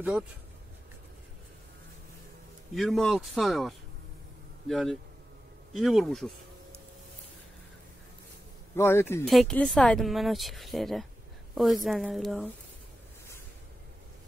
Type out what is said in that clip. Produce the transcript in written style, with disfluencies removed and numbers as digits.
4, 26 tane var. Yani iyi vurmuşuz. Gayet iyi. Tekli saydım ben o çiftleri. O yüzden öyle oldu.